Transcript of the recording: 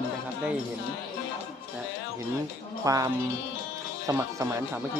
นะครับได้เห็น นะเห็นความ สมัครสมานสามัคคี